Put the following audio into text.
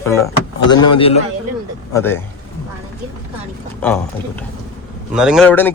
അതന്നെ മതിയല്ലോ. അതെ, ആ ആയിക്കോട്ടെ. എന്നാൽ നിങ്ങൾ എവിടെ?